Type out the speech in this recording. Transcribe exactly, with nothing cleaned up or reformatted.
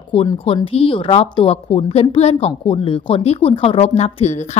คุณคนที่อยู่รอบตัวคุณเพื่อนๆของคุณหรือคนที่คุณเคารพนับถือค่ะ